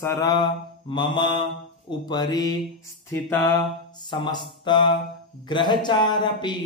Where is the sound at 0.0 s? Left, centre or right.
Centre.